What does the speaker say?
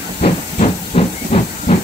(no speech)